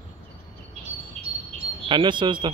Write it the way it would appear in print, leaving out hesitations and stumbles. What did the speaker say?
And this is the